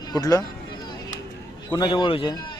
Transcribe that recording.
कुठलं? कुणाच्या वळूचे?